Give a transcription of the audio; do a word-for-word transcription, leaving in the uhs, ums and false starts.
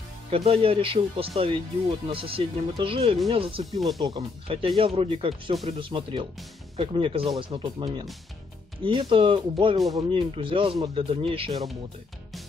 Когда я решил поставить диод на соседнем этаже, меня зацепило током, хотя я вроде как все предусмотрел, как мне казалось на тот момент. И это убавило во мне энтузиазма для дальнейшей работы.